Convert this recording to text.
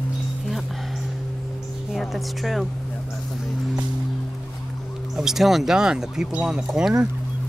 Yep. Yeah, that's true. Yeah, that's amazing. I was telling Don, the people on the corner,